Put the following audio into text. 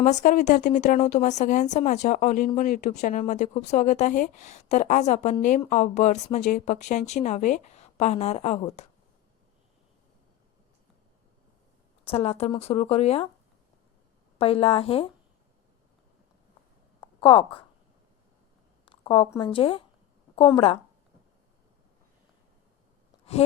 नमस्कार विद्यार्थी मित्रांनो, तुम्हा सगळ्यांचं माझ्या all in one YouTube चॅनलमध्ये खूप स्वागत आहे. तर आज आपण name of birds म्हणजे पक्ष्यांची नावे पाहणार आहोत. चला तर मग सुरू करूया. पहिला आहे कॉक. कॉक म्हणजे कोंबडा.